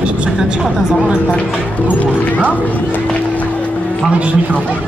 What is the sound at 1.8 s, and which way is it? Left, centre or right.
Speech, left.